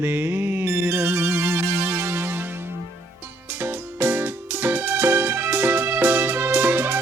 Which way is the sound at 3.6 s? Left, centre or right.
Right.